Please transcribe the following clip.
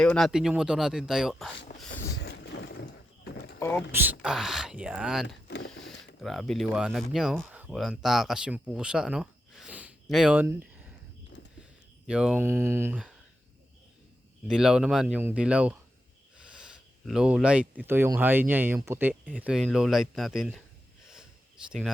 Tayo natin yung motor natin tayo. Oops. Ah, yan. Grabe liwanag niya, oh. Walang takas yung pusa, no? Ngayon, yung dilaw naman, yung dilaw. Low light. Ito yung high niya, eh, yung puti. Ito yung low light natin. Tingnan.